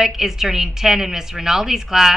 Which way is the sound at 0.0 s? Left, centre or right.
Centre.